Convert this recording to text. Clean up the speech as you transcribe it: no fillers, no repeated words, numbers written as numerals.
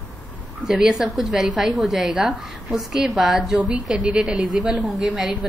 जब ये सब कुछ वेरीफाई हो जाएगा उसके बाद जो भी कैंडिडेट एलिजिबल होंगे मेरिट।